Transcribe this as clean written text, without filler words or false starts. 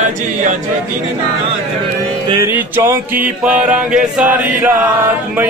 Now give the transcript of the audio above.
जी अज दिन ना चढ़े। तेरी चौकी भरांगे सारी रात।